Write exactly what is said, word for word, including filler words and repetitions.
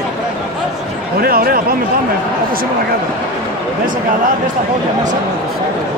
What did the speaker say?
Ωραία, ωραία, πάμε, πάμε. Όπως ήμουν κάτω. Δέσε καλά, δες τα πόδια μέσα.